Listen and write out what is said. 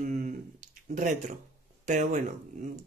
Retro. Pero bueno,